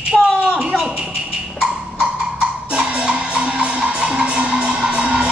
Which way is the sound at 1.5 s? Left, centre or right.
Right.